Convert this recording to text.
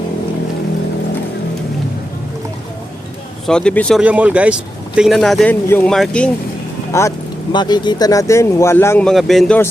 So Divisoria Mall guys, tingnan natin yung marking at makikita natin walang mga vendors.